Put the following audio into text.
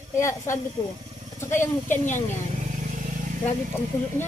Kaya sabi ko, at saka yung tiyan niya yan, grabe po ang kulo niya.